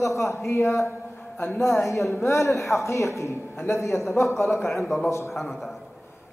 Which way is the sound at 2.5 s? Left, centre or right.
Centre.